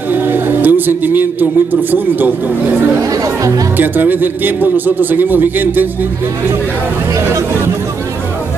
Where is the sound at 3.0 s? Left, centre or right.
Right.